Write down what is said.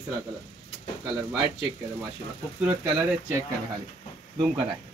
तीसरा colour, colour white check करें माशाल्लाह, खूबसूरत कलर है, चेक करें खाली, जूम कराए।